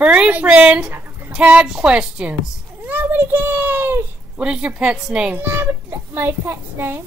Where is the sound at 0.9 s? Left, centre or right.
Right.